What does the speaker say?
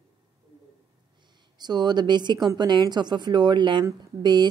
So the basic components of a floor lamp base.